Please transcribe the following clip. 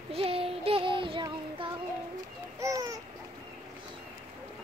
Ze dej zoo nkauj.